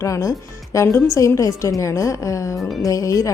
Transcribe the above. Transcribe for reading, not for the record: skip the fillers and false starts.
ആണ്. രണ്ടും same taste തന്നെയാണ്. നെയ്യ്.